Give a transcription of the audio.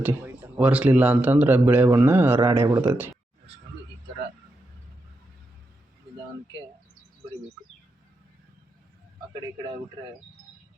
ಒರೆಸ್ಲಿಲ್ಲ ಅಂತಂದ್ರೆ ಬಿಳಿ ಬಣ್ಣ ರಾಡಿ ಆಗ್ಬಿಡ್ತೈತಿ. ಒರೆಸ್ಕೊಂಡು ಈ ಥರ ನಿಧಾನಕ್ಕೆ ಬರಿಬೇಕು. ಆ ಕಡೆ ಈ ಕಡೆ ಆಗ್ಬಿಟ್ರೆ.